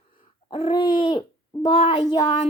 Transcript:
Риба, я.